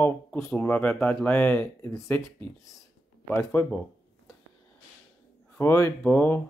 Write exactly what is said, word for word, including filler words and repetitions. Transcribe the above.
Costume, na verdade lá é Vicente Pires. Mas foi bom. Foi bom.